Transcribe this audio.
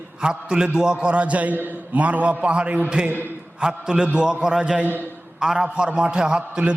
হাত তুলে দোয়া করা যায়, মারওয়া পাহাড়ে উঠে হাত তুলে দোয়া করা যায়, আরাফার মাঠে হাত তুলে।